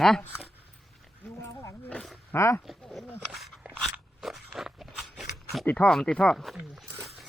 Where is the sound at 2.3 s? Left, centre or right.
Left.